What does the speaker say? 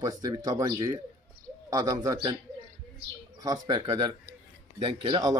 Kapasite bir tabancayı adam zaten hasbelkader denk gele alamaz.